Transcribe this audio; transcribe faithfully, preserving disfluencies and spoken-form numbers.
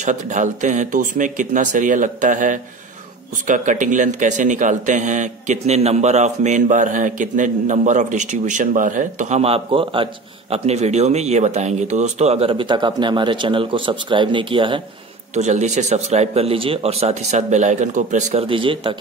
छत ढालते हैं तो उसमें कितना सरिया लगता है, उसका कटिंग लेंथ कैसे निकालते हैं, कितने number of main बार हैं, कितने number of distribution बार है, तो हम आपको आज अपने वीडियो में ये बताएंगे। तो दोस्तों, अगर अभी तक आपने हमारे चैनल को सब्सक्राइब नहीं किया है तो जल्दी से सब्सक्राइब कर लीजिए और साथ ही साथ बेल आइकन को प्रेस कर दीजिए ताकि।